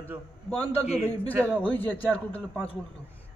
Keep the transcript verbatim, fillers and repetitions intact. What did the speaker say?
वो अंदर तो भाई बीघा हो ही जाए चार क्विंटल पाँच क्विंटल तो।